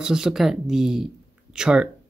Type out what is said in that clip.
So let's look at the chart.